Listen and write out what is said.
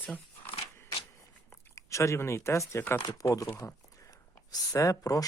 Чарівний тест, яка ти подруга. Все про.